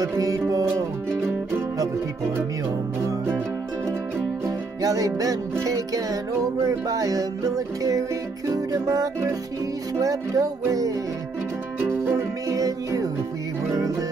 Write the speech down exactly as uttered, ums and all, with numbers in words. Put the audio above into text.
The people, help the people in Myanmar. Yeah, they've been taken over by a military coup, democracy swept away. For me and you, if we were.